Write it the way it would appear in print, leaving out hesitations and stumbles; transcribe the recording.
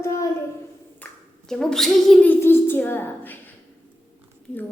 Далі. Я вообще її не видела. Ну.